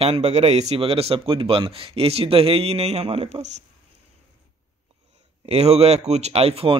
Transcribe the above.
Fan वगैरह, AC वगैरह सब कुछ बंद। एसी तो है ही नहीं हमारे पास। ये हो गया कुछ आईफोन।